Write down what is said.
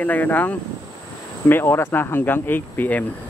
Na yun ang may oras na hanggang 8 PM.